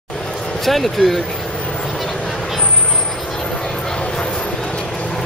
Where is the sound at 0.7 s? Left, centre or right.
Centre.